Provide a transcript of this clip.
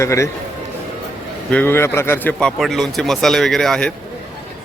आपल्याकडे वेगवेगळ्या प्रकारचे पापड, लोणचे, मसाले वगैरे आहेत.